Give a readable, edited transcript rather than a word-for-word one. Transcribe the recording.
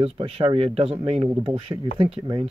But Sharia doesn't mean all the bullshit you think it means.